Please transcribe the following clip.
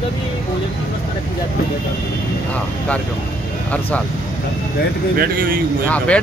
भोजन की व्यवस्था रखी जाती है। हाँ, कार्यक्रम हर साल बैठ के भी। हाँ, बैठ।